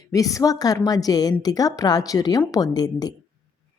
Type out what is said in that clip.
విశ్వకర్మ జయంతిగా ప్రాచుర్యం పొందింది.